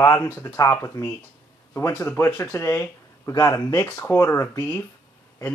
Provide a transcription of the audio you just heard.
Bottom to the top with meat. We went to the butcher today. We got a mixed quarter of beef, and